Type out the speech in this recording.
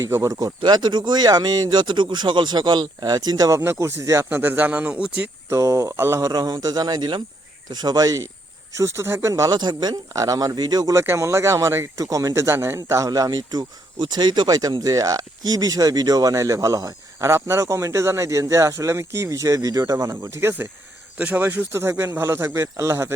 Recover কর। তো এতটুকুই আমি যতটুকু সকাল সকাল চিন্তা ভাবনা করছি যে আপনাদের জানানো উচিত, তো আল্লাহর রহমতে জানাই দিলাম। তো সবাই সুস্থ থাকবেন, ভালো থাকবেন। আর আমার ভিডিওগুলো কেমন লাগে আমার একটু কমেন্টে জানান, তাহলে আমি একটু উৎসাহিত পাইতাম যে কি বিষয়ে ভিডিও বানাইলে ভালো হয়। আর আপনারাও কমেন্টে জানাই দিন যে আসলে আমি কি বিষয়ে ভিডিওটা বানাবো, ঠিক আছে? তো সবাই সুস্থ থাকবেন, ভালো থাকবেন, আল্লাহ হাফেজ।